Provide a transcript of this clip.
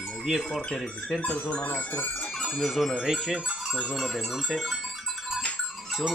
E foarte rezistentă în zona noastră, cum e o zonă rece, o zonă de munte. Și eu nu